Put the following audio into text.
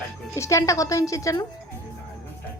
স্ট্যান্ডটা কত ইঞ্চির জানো?